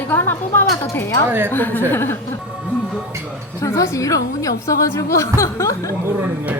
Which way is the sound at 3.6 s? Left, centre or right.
Left.